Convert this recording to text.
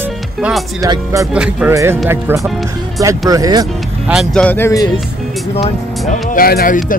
Marty Blagborough here, and there he is. Does he mind? Yeah, no, he